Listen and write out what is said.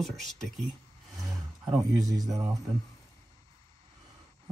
Those are sticky. I don't use these that often.